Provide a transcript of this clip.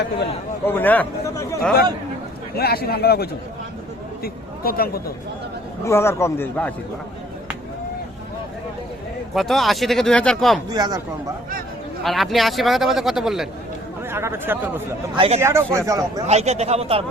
কব না। মই 80 ভাঙাবা কইছো, তুই তোর দাম কত? 2000 কম দিস বা, 80 বা। কত? 80 থেকে 2000 কম? 2000 কম বা। আর আপনি 80 ভাঙাতে ভাঙাতে কত বললেন? আমি আগাটা 76 বলছিলাম। ভাইকে দেখাবো তারপর।